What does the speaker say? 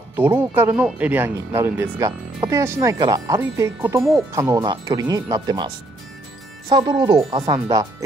ドローカルのエリアになるんですが、パタヤ市内から歩いていくことも可能な距離になってます。サードロードを挟んだ。